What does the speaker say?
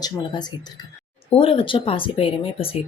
பச்சை மிளகா சேர்த்துருக்கேன். ஊற வச்ச பாசிப்பயிருமே இப்போ சேர்த்து.